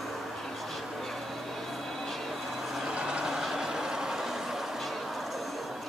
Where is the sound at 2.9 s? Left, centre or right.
Centre.